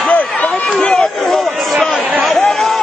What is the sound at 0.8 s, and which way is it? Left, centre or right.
Run, centre.